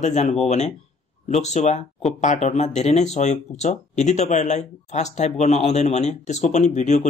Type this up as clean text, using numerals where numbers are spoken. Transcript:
जानुभयो भने लोकसेवाको पार्टहरूमा धेरै नै सहयोग पुग्छ। यदि तपाईहरुलाई फास्ट टाइप गर्न आउँदैन भने त्यसको पनि भिडियोको।